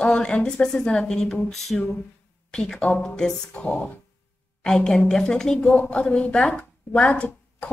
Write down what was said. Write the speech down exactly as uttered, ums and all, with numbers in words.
On and this person is not available to pick up this call. I can definitely go all the way back while the